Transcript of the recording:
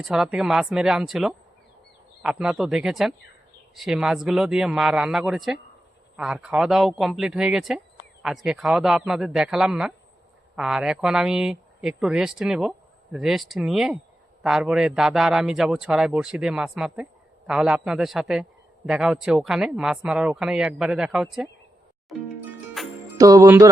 ছড়া থেকে মাছ মেরে আনছিল, আপনারা তো দেখেছেন। সেই মাছগুলো দিয়ে মা রান্না করেছে, আর খাওয়া দাওয়াও কমপ্লিট হয়ে গেছে। আজকে খাওয়া দাওয়া আপনাদের দেখালাম না। আর এখন আমি একটু রেস্ট নেব। রেস্ট নিয়ে তারপরে দাদা আর আমি যাব ছড়ায় বড়শি দিয়ে মাছ মারতে। তাহলে আপনাদের সাথে দেখা হচ্ছে ওখানে, মাছ মারার ওখানেই একবারে দেখা হচ্ছে। তো বন্ধুরা।